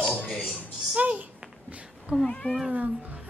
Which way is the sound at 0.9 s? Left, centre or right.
Right.